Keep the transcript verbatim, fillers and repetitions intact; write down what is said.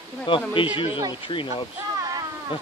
Oh, he's using the tree nubs.